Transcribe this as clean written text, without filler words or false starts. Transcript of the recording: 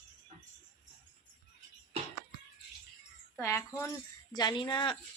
তো এখন জানি না।